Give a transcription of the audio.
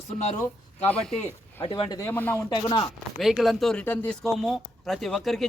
వస్తున్నారు. కాబట్టి అటువంటిది ఏమన్నా ఉంటే కూడా వెహికల్ అంతా రిటర్న్ తీసుకోము. ప్రతి ఒక్కరికి.